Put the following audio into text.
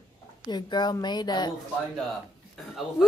Your girl made it. I will find.